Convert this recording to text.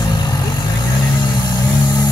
Looks like that anyway.